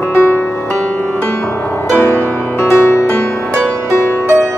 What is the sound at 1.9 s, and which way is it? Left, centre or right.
Music, left.